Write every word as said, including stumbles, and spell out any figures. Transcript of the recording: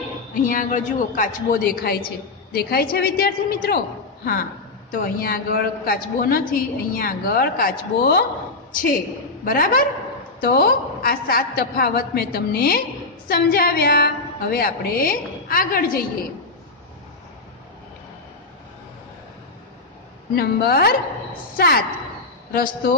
અહીંયા આગળ જુઓ, કાચબો દેખાય છે. દેખાય છે વિદ્યાર્થી મિત્રો? હા, તો અહીંયા આગળ કાચબો નથી, અહીંયા આગળ કાચબો છે, બરાબર? તો આ સાત તફાવત મેં તમને સમજાવ્યા. હવે આપણે આગળ જઈએ. નંબર સાત, રસ્તો.